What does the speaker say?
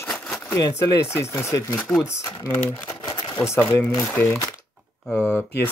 Bineînțeles, este un set micuț, nu o să avem multe piese.